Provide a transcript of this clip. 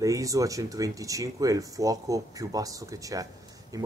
Le ISO a 125 è il fuoco più basso che c'è, in